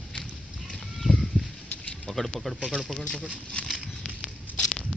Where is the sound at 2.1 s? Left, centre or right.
Left.